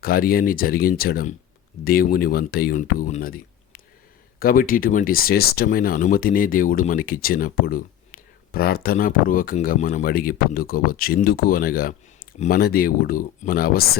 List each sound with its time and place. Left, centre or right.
0.0 s speech: left